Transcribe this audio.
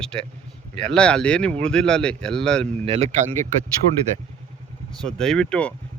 ಅಷ್ಟೇ. ಎಲ್ಲ ಅಲ್ಲೇನು ಉಳಿದಿಲ್ಲ, ಅಲ್ಲಿ ಎಲ್ಲ ನೆಲಕ್ಕೆ ಹಂಗೆ ಕಚ್ಕೊಂಡಿದೆ. ಸೊ ದಯವಿಟ್ಟು.